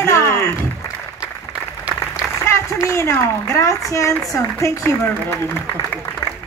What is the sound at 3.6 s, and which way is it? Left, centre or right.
Speech, left.